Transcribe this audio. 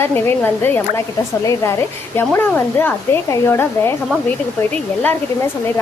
நிவின் வந்து யமுனா கிட்ட சொல்லிடுறாரு. யமுனா வந்து அதே கையோட வேகமாக வீட்டுக்கு போயிட்டு எல்லார்கிட்டயுமே சொல்லிடுறாங்க.